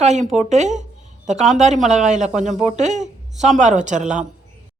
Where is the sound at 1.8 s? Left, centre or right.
Right.